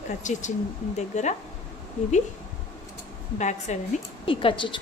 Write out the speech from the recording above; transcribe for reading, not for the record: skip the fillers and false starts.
ఖర్చు ఇచ్చిన దగ్గర ఇది బ్యాక్ సైడ్ అని ఈ ఖర్చు.